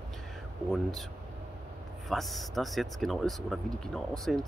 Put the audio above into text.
Und was das jetzt genau ist oder wie die genau aussehen,